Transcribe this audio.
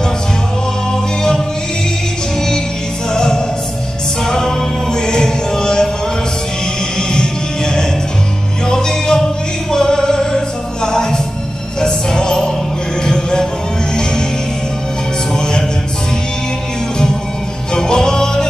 'Cause you're the only Jesus some will ever see, and you're the only words of life that some will ever read. So let them see in you the one.